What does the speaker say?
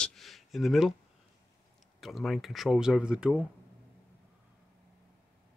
In the middle. Got the main controls over the door.